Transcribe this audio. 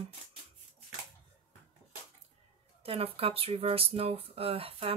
Ten of Cups reversed, no family.